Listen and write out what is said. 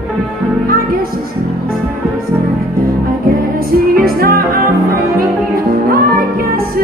I guess it's not I guess he is not for me. I guess.